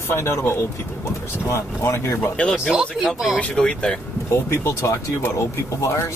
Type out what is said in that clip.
Find out about old people bars. Come on, I want to hear about this. Hey, look, Noodles and Company. We should go eat there. Old people talk to you about old people bars?